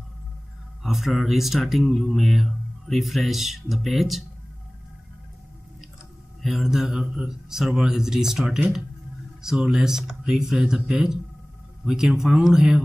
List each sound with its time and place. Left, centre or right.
0.8 s mantra: centre
6.4 s a man's voice: centre
9.7 s a man's voice: centre